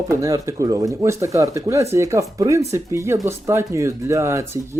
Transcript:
Не артикульовані. Ось така артикуляція, яка в принципі є достатньою для цієї.